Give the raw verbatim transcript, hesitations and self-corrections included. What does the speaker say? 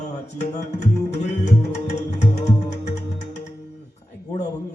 दांडी उभे. काय गोड अभंग.